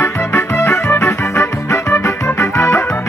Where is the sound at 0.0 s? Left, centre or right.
Left.